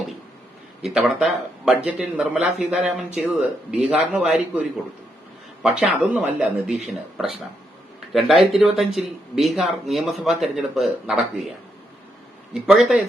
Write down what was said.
ഇത്തവണത്തെ ബഡ്ജറ്റിൽ നിർമ്മലാ സീതാരാമൻ ചെയ്തത് ബീഹാറിന് വാരിക്കോരി കൊടുത്തു. പക്ഷെ അതൊന്നുമല്ല നിതീഷിന് പ്രശ്നം. 2025 ബീഹാർ നിയമസഭാ തെരഞ്ഞെടുപ്പ് നടക്കുകയാണ്. ഇപ്പോഴത്തെ